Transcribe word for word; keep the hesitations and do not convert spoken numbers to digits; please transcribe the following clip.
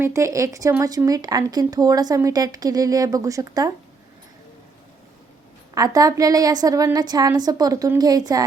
इथे एक चमच मीठ, आणखीन थोडासा मीठ ॲड केलेली आहे, बघू शकता. आता आपल्याला या सर्वांना छान असं परतून घ्यायचं आहे.